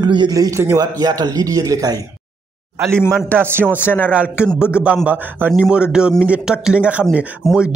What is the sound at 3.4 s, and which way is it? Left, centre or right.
Speech, right.